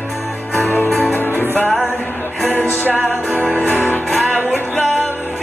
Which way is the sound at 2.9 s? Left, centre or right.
Right.